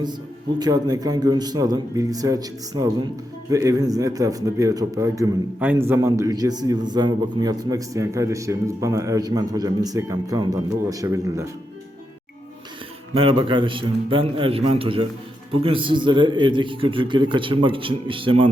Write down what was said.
Bu kağıdın ekran görüntüsünü alın, bilgisayar çıktısını alın ve evinizin etrafında bir yere toprağa gömün. Aynı zamanda ücretsiz yıldızlama bakımı yaptırmak isteyen kardeşlerimiz bana Ercüment Hocam Instagram kanalından da ulaşabilirler. Merhaba kardeşlerim, ben Ercüment Hoca. Bugün sizlere evdeki kötülükleri kaçırmak için işlemi